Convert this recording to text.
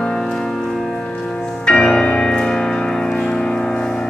(no speech)